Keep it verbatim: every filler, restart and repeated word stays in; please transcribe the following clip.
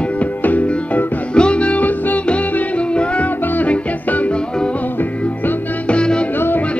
I thought there was some love in the world, but I guess I'm wrong. Sometimes I don't know what.